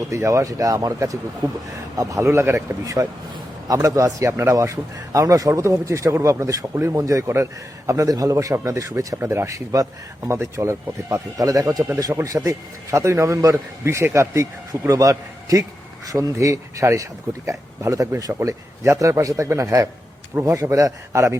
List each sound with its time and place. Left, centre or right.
0.1 s a man's voice: right
4.3 s a man's voice: right
4.5 s a man's voice: right